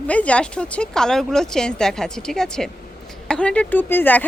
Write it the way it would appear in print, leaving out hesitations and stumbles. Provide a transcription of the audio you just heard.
Just হচ্ছে কালারগুলো change দেখাচ্ছি, ঠিক আছে? এখন একটা টু পিস দেখা।